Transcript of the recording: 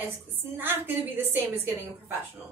It's not going to be the same as getting a professional.